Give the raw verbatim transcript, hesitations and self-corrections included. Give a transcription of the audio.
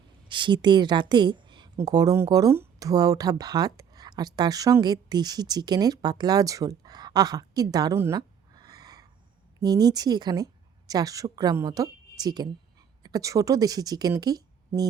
শীতের রাতে গরম গরম ধোয়া ওঠা ভাত আর তার সঙ্গে দেশি চিকেনের পাতলা ঝোল, আহা কি দারুণ না! নিয়ে নিয়েছি এখানে চারশো গ্রাম মতো চিকেন, একটা ছোটো দেশি চিকেনকেই নিয়ে।